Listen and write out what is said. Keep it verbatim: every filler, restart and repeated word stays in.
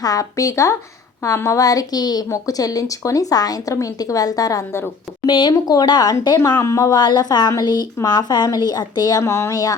హ్యాపీగా అమ్మవారికి మొక్కు చెల్లించుకొని సాయంత్రం ఇంటికి వెళ్తారు అందరూ. మేము కూడా అంటే మా అమ్మ వాళ్ళ ఫ్యామిలీ, మా ఫ్యామిలీ, అత్తయ్య, మామయ్య.